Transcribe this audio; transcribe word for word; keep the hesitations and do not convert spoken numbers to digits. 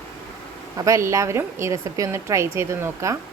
അപ്പോൾ എല്ലാവരും ഈ റെസിപ്പി ഒന്ന് ട്രൈ ചെയ്ത് നോക്കുക.